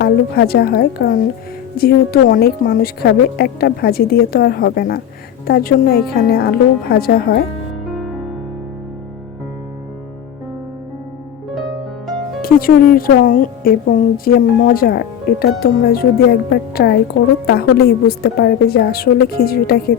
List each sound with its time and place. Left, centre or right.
0.0 s speech: left
7.9 s music: centre
12.4 s a woman's voice: left